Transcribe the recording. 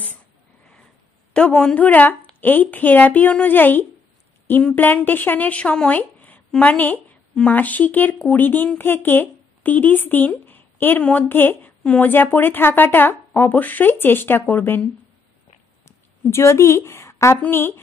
তো বন্ধুরা, এই থেরাপি অনুযায়ী ইমপ্ল্যান্টেশনের সময় মানে মাসিকের 20 দিন থেকে 30 দিন এর মধ্যে মোজা পরে থাকাটা অবশ্যই চেষ্টা করবেন। যদি আপনি